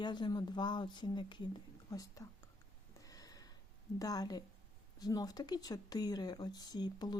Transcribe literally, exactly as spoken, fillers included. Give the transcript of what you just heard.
Пров'язуємо два оці накиди. Ось так. Далі знов таки чотири оці.